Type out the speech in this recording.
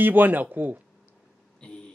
Nako.